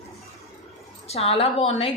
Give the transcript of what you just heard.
చాలా బాగున్నాయి.